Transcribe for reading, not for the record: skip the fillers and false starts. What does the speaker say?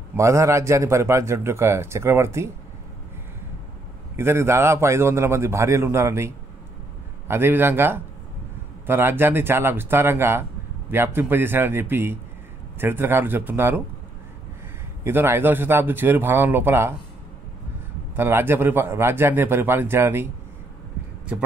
మగధ రాజ్యాన్ని పరిపాలించినటువంటి ఒక చక్రవర్తి. ఇతనికి దాదాపు 500 మంది భార్యలు ఉన్నారని, అదేవిధంగా తన రాజ్యాన్ని చాలా విస్తారంగా వ్యాప్తింపజేశాడని చెప్పి చరిత్రకారులు చెప్తున్నారు. ఇతను 5వ శతాబ్ది చివరి భాగం లోపల తన రాజ్యాన్ని పరిపాలించాడని.